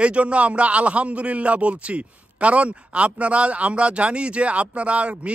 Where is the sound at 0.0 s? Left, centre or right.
Right.